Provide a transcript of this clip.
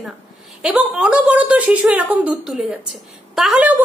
না, এবং অনবরত শিশু এরকম দুধ তুলে যাচ্ছে, তাহলেও।